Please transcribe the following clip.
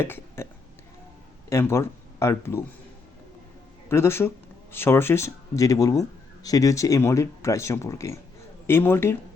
Amber আর blue. প্রিয় দর্শক, সর্বশেষ যেটি বলবো সেটি হচ্ছে এই মোবাইলটির প্রাইস সম্পর্কে। এই মোবাইলটির